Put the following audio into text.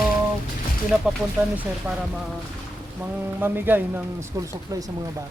Pinapapunta ni sir para mamigay ng school supply sa mga bata.